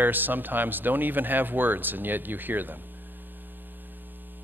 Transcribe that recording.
Sometimes don't even have words, and yet you hear them.